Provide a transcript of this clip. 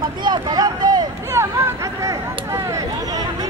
Matías, ¡para adelante!